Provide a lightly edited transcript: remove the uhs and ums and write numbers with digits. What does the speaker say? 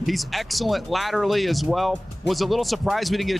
He's excellent laterally as well. Was a little surprised we didn't get a